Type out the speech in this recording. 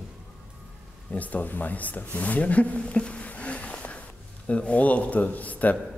Installed my stuff in here. And all of the step.